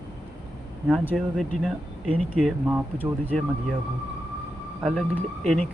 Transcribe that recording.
ഞാൻ ചെയ്ത തെറ്റിന് എനിക്ക് മാപ്പ് ചോദിച്ചേ മതിയാകൂ. അല്ലെങ്കിൽ എനിക്ക്.